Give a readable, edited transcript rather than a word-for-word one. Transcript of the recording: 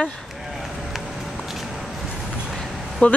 Well,